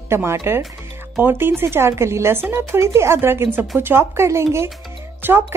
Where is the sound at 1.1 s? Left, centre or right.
Right.